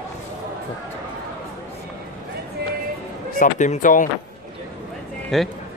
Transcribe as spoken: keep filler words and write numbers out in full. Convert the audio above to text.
十點鐘，誒？